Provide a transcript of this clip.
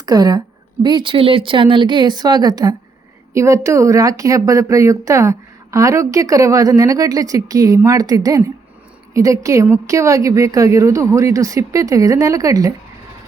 ನಮಸ್ಕಾರ, beach village ಚಾನಲ್ಗೆ ಸ್ವಾಗತ. ಇವತ್ತು ರಾಖಿ ಹಬ್ಬದ ಪ್ರಯುಕ್ತ ಆರೋಗ್ಯಕರವಾದ ನೆಲಗಡಲೆ ಚಿಕ್ಕಿ ಮಾಡ್ತಿದ್ದೇನೆ. ಇದಕ್ಕೆ ಮುಖ್ಯವಾಗಿ ಬೇಕಾಗಿರುವುದು ಹುರಿದು ಸಿಪ್ಪೆ ತೆಗೆದ ನೆಲಗಡಲೆ.